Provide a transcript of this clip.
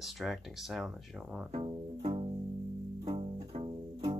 Distracting sound that you don't want.